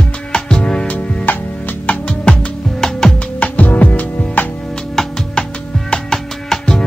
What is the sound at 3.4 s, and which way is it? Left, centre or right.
Music, left.